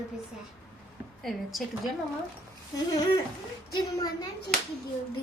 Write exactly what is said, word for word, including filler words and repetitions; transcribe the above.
Bize. Evet, çekeceğim ama. Canım annem çekiliyor.